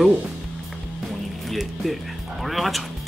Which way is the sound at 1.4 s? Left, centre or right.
Centre.